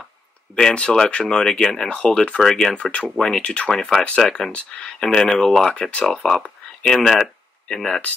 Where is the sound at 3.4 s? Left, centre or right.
Left.